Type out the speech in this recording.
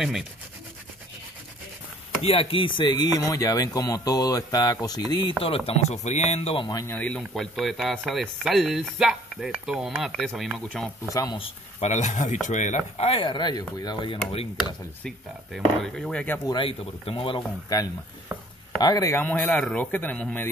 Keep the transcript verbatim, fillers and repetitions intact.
Mismito. Y aquí seguimos, ya ven como todo está cocidito, lo estamos sofriendo. Vamos a añadirle un cuarto de taza de salsa de tomate, esa misma que usamos, usamos para la habichuela. Ay, a rayos, cuidado ahí que no brinque la salsita. Te mueve. Yo voy aquí apuradito, pero usted muévalo con calma. Agregamos el arroz que tenemos medio.